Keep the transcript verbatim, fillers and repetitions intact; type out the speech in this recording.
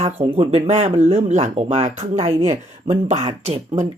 ของคนเป็นแม่มันเริ่มหลั่งออกมาข้างในเนี่ยมันบาดเจ็บมัน